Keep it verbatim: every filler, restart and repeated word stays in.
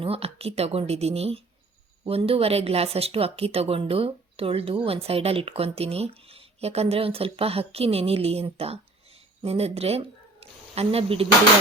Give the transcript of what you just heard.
ಅಕ್ಕಿ ತಗೊಂಡಿದ್ದೀನಿ. ಒಂದೂವರೆ ಗ್ಲಾಸಷ್ಟು ಅಕ್ಕಿ ತಗೊಂಡು ತೊಳೆದು ಒಂದು ಸೈಡಲ್ಲಿ ಇಟ್ಕೊತೀನಿ. ಯಾಕಂದರೆ ಒಂದು ಸ್ವಲ್ಪ ಅಕ್ಕಿ ನೆನಿಲಿ ಅಂತ. ನೆನೆದ್ರೆ ಅನ್ನ ಬಿಡಿ ಬಿಡಿ.